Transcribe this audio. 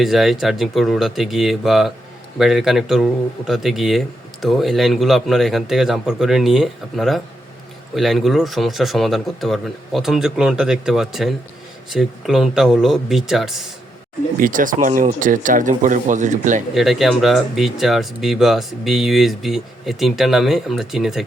যায় charging port উঠাতে গিয়ে বা ব্যাটারি কানেক্টর উঠাতে গিয়ে। তো এই লাইনগুলো আপনারা এখান থেকে জাম্পার করে নিয়ে আপনারা ওই লাইনগুলোর সমস্যার সমাধান করতে পারবেন। প্রথম যে ক্লোনটা দেখতে পাচ্ছেন সেই ক্লোনটা হলো B charge. B charge মানে হচ্ছে চার্জিং পোর্টের পজিটিভ লাইন, যেটাকে আমরা B charge, B bus, B USB এই তিনটা নামে আমরা চিনে থাকি।